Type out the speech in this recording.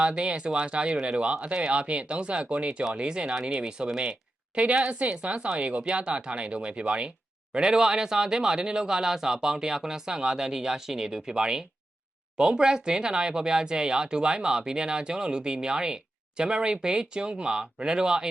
အသင်းရဲ့စူပါစတာကြီးရိုနယ်ဒိုဟာအသက်အရွယ်အားဖြင့်39နှစ်ကျော်40နားနီးနေပြီဆိုပေမဲ့ထိပ်တန်းအဆင့်စွမ်းဆောင်ရည်ကိုပြသထားနိုင်တုန်းပဲဖြစ်ပါတယ်။ရိုနယ်ဒိုဟာအန်နဆာအသင်းမှာတနှစ်လုပ်ခလစာပေါင်175သန်းထိရရှိနေသူဖြစ်ပါတယ်။ဘုံပရက်သတင်းဌာနရဲ့ဖော်ပြချက်အရဒူဘိုင်းမှာဘီလီယံနာကျွန်းလို့လူသိများတဲ့ဂျမရီဘေးကျွန်းမှာရိုနယ်ဒိုဟာအိမ်